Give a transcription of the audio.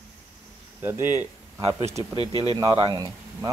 Jadi habis dipritilin orang ini.